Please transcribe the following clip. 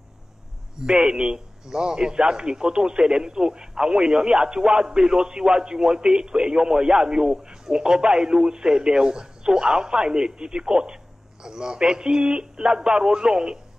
Bẹ́ẹ̀ ni. Allahu. Exactly, nǹkan tó ń ṣẹlẹ̀ ní so àwọn èèyàn mi àti wá gbé lọ síwájú wọn pé ẹ̀yin ọmọ ìyá mi o, nǹkan báyìí ló ń ṣẹlẹ̀ o, so à ń find it difficult. Allah. Bẹ́ẹ̀ tí lágbára Ọlọ́run.